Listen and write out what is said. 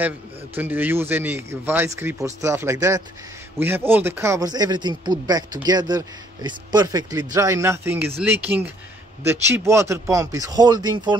Have to use any Vice grip or stuff like that. We have all the covers, everything put back together. It's perfectly dry, nothing is leaking. The cheap water pump is holding for